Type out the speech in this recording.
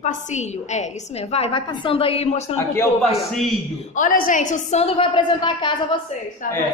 Pasillo, é isso mesmo. Vai passando aí, mostrando. Aqui é o pasillo. Olha, gente, o Sandro vai apresentar a casa a vocês, tá? É.